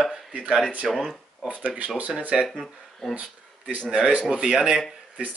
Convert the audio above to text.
Die Tradition auf der geschlossenen Seite und das Neues, Moderne, das.